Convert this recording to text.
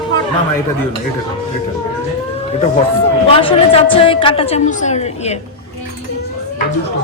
না না, এটা দিও না, এটা খাও, এটা এটা হট। ও আসলে চাচ্ছে ওই কাঁটা চামচ আর ইয়ে।